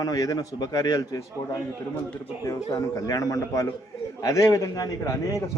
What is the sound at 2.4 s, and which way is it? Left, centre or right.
A man's voice, left.